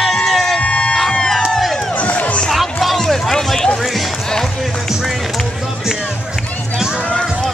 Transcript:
I'm going! I don't like the rain. So hopefully this rain holds up here.